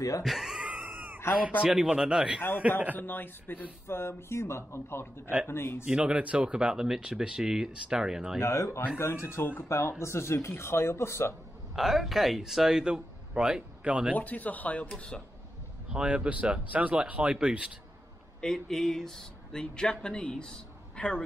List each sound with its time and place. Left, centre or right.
0.2 s speech: centre
0.7 s wheeze: centre
1.2 s speech: left
1.7 s speech: centre
3.0 s speech: left
3.8 s speech: left
5.9 s speech: centre
8.4 s speech: left
11.7 s speech: centre
14.1 s speech: left
14.9 s speech: centre
15.9 s speech: centre
18.4 s speech: centre